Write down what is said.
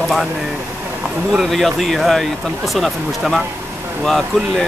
طبعا الأمور الرياضية هاي تنقصنا في المجتمع، وكل.